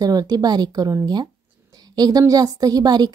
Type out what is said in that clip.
मिक्सरवरती बारीक करून घ्या. एकदम जास्तही बारीक.